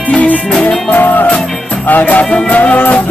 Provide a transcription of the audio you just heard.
Teach me more. I got to love.